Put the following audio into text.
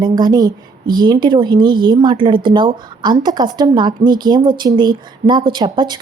అనగానే, ఏంటి రోహిణి ఏం మాట్లాడుతున్నావు? అంత కష్టం నీకేం వచ్చింది? నాకు చెప్పచ్చు.